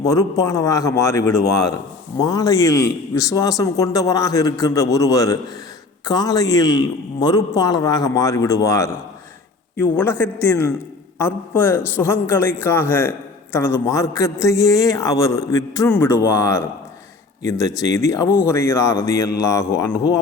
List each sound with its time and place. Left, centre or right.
0.0 s a man's voice: centre
10.0 s a man's voice: centre